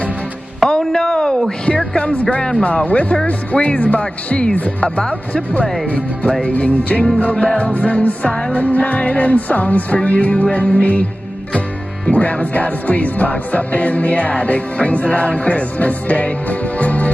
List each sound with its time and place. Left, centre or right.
0.7 s a sound: centre
2.5 s music: left
4.8 s speech: left
5.5 s music: left
12.1 s music: left